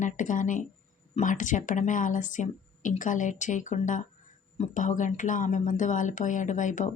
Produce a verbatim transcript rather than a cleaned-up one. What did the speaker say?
అన్నట్టుగానే మాట చెప్పడమే ఆలస్యం, ఇంకా లేట్ చేయకుండా ముప్పావు గంటలో ఆమె ముందు వాలిపోయాడు వైభవ్.